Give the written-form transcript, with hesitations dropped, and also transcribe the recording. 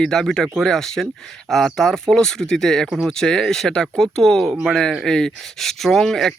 দাবিটা করে আসছেন, তার ফলশ্রুতিতে এখন হচ্ছে সেটা কত মানে এই স্ট্রং।